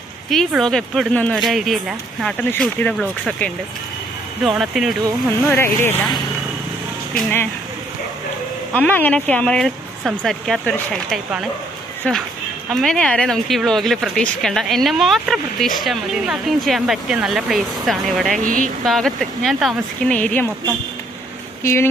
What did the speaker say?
ഈ വ്ളോഗ് എപ്പോൾ ഇടുന്നൊന്നും ഒരു ഐഡിയ ഇല്ല. നാട്ടിൽ നിന്ന് ഷൂട്ട് ചെയ്ത വ്ളോഗ്സൊക്കെ ഉണ്ട്. ഇത് ഓണത്തിന് ഇടുവോ ഒന്നും ഒരു ഐഡിയ ഇല്ല. പിന്നെ അമ്മ അങ്ങനെ ക്യാമറയിൽ സംസാരിക്കാത്തൊരു ഷൈ ടൈപ്പാണ്. സോ അമ്മേനെ ആരെ നമുക്ക് ഈ വ്ളോഗിൽ പ്രതീക്ഷിക്കേണ്ട, എന്നെ മാത്രം പ്രതീക്ഷിച്ചാൽ മതി. വാക്കിങ് ചെയ്യാൻ പറ്റിയ നല്ല പ്ലേസസാണ് ഇവിടെ. ഈ ഭാഗത്ത് ഞാൻ താമസിക്കുന്ന ഏരിയ മൊത്തം ഈവനിങ്.